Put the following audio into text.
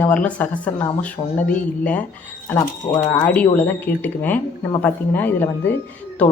வரலும் சகஸ்ரநாமம் சொன்னதே இல்லை. ஆனால் ஆடியோவில் தான் கேட்டுக்குவேன். நம்ம பார்த்திங்கன்னா இதில் வந்து.